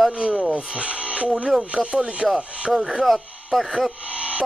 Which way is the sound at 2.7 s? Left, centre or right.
Centre.